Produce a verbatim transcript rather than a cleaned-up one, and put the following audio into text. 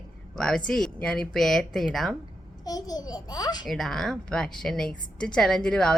വാവച്ചി, ഞാനിപ്പോൾ ഏത്ത ഇടാം ഇടാം. പക്ഷെ നെക്സ്റ്റ് ചലഞ്ചിൽ.